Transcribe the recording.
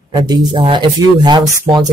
These if you have a small